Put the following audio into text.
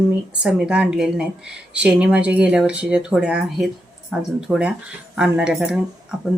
मी समिधा आणलेल्या नाहीत. शेणी माझ्या गेल्या वर्षीच्या थोड्या आहेत, अजून थोड्या आणणार आहे, कारण आपण.